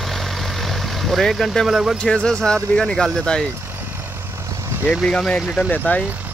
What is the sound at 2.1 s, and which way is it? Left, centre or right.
Speech, centre.